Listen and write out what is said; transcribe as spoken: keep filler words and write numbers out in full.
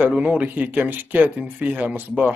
نوره كمشكاة فيها مصباح.